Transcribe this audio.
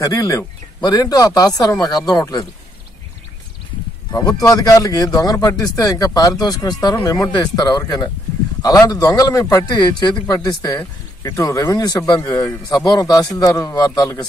చర్యలు లేవు. మరి ఏంటో ఆ తాత్సారం మాకు అర్థం అవట్లేదు. ప్రభుత్వ అధికారులకి దొంగను పట్టిస్తే ఇంకా పారితోషికం ఇస్తారు, మెముంటే ఇస్తారు ఎవరికైనా. అలాంటి దొంగలు మేము పట్టి చేతికి పట్టిస్తే ఇటు రెవెన్యూ సిబ్బంది, సబ్బవరం తహసీల్దారు వారి తాలూకా.